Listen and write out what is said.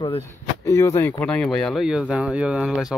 यो चाहिँ खोटाङे भइहाल्यो। यो जानलाई।